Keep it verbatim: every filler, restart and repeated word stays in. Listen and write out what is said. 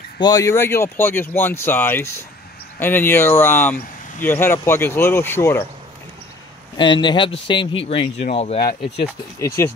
Well, your regular plug is one size, and then your um, your header plug is a little shorter. And they have the same heat range and all that. It's just it's just.